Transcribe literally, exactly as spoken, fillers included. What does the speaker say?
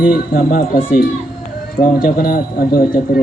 ธรรมประสิทธิ์ รองเจ้าคณะอำเภอจตุ